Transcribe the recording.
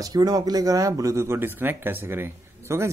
आज की वीडियो में आपके लेकर आया ब्लूटूथ को डिस्कनेक्ट कैसे करें। So guys,